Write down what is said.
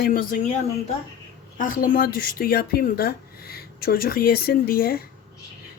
Çayımızın yanında aklıma düştü, yapayım da çocuk yesin diye.